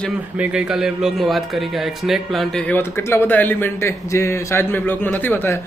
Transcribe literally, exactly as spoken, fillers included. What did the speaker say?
જેમ મેં ગઈકાલે વ્લોગમાં વાત કરી કે આ એક સ્નેક પ્લાન્ટ છે, એવા તો કેટલા બધા એલિમેન્ટ છે જે શાયદ મેં બ્લોગમાં નથી બતાવ્યા.